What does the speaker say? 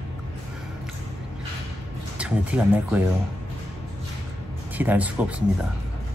전혀 티가 안 날 거예요. 티 날 수가 없습니다.